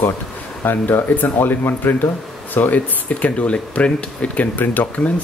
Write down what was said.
Got. And it's an all-in-one printer. So it can do like print, it can print documents.